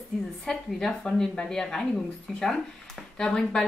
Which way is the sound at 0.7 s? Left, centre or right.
Centre.